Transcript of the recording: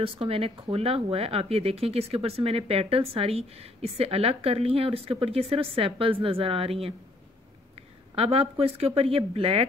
उसको मैंने खोला हुआ है। आप ये देखें कि इसके ऊपर से मैंने पेटल सारी इससे अलग कर ली हैं और इसके ऊपर ये सिर्फ सेपल्स नज़र आ रही हैं। अब आपको इसके ऊपर ये ब्लैक